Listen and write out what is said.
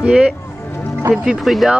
C'est plus prudent.